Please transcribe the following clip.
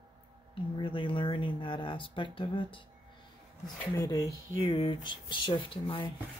And really learning that aspect of it has made a huge shift in my